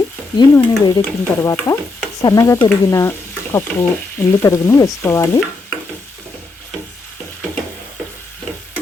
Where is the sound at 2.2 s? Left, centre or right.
Left.